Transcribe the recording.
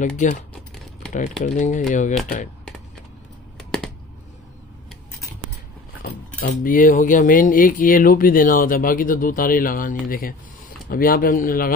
लग गया, टाइट कर देंगे, ये हो गया टाइट। अब ये हो गया मेन, एक ये लूप ही देना होता है, बाकी तो दो तारे ही लगानी है। देखें अब यहाँ पे हमने लगा।